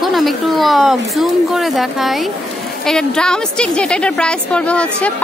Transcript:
আমি একটু জুম করে দেখাই। এটা ড্রামস্টিক যেটা, এটার প্রাইস পড়বে হচ্ছে।